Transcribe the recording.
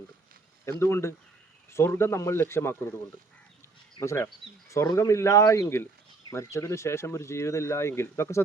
എന്തുകൊണ്ട്? സ്വർഗം നമ്മൾ ലക്ഷ്യമാക്കുന്നത് കൊണ്ട്. മനസ്സിലായോ? സ്വർഗമില്ല എങ്കിൽ, മരിച്ചതിന് ശേഷം ഒരു ജീവിതം ഇല്ല എങ്കിൽ, ഇതൊക്കെ.